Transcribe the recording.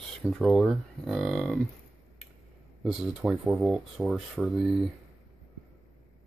Controller. This is a 24 volt source for the